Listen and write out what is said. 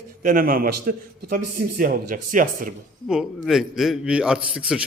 Deneme amaçlı. Bu tabii simsiyah olacak. Siyah sır bu. Bu renkli bir artistik sırça.